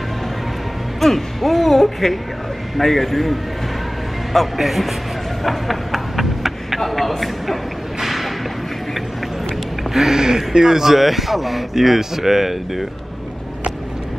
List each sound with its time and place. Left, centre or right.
1.0 s a man's voice: centre
5.4 s a sound: centre
6.8 s a man's voice: centre
8.0 s a sound: centre
9.9 s speech: centre
11.0 s speech: centre